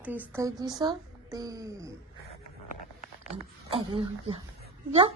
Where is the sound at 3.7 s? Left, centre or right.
Centre.